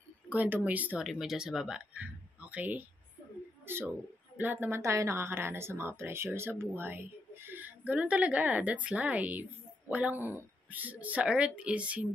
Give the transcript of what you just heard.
Kwento mo yung story mo dyan sa baba. Okay? So, lahat naman tayo nakakaranas ng mga pressure sa buhay. Ganun talaga. That's life. Walang, sa earth is hindi